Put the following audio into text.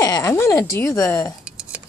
I'm gonna do the